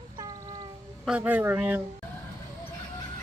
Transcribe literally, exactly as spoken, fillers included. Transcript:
Bye bye, Ryan.